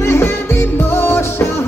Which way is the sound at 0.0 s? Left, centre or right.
Left.